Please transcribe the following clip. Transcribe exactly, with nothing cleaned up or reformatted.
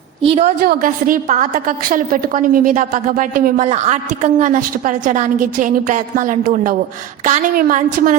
ఈ రోజు ఒక స్త్రీ పాత కక్షలు పెట్టుకొని మీ మీద పగబట్టి మిమ్మల్ని ఆర్థికంగా నష్టపరచడానికి చేయని ప్రయత్నాలు అంటూ ఉండవు. కానీ మీ మంచి మన.